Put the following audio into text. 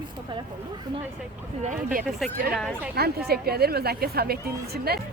Bir fotoğraf oldu. Bunu size hediye etmek istiyorum. Ben teşekkür ederim. Özellikle sabrettiğiniz için de.